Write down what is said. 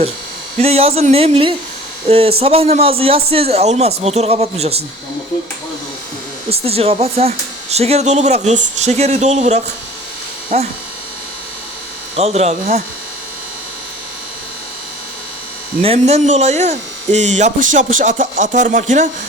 Bir de yazın nemli, sabah namazı yatsı olmaz. Motoru kapatmayacaksın. Motor Isıtıcı kapat ha. Şekeri dolu bırakıyoruz. Şekeri dolu bırak. Ha. Kaldır abi ha. Nemden dolayı yapış yapış atar makine.